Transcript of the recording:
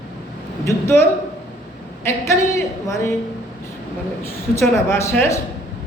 যুদ্ধর এক্কানি মানে সূচনা বা শেষ।